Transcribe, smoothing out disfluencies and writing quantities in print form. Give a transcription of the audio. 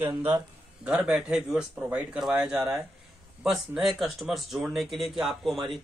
के अंदर घर बैठे व्यूअर्स प्रोवाइड करवाया जा रहा है। बस नए कस्टमर्स जोड़ने के लिए कि आपको हमारी।